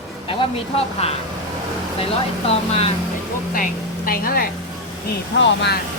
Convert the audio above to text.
แต่ว่ามีท่อผ่า ใส่ล้อไอ้ตอมมาไอ้พวกแต่งนั่นแหละ นี่ท่อมา